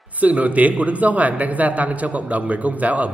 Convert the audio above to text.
Sự nổi tiếng của Đức Giáo Hoàng đang gia tăng trong cộng đồng người Công giáo ở.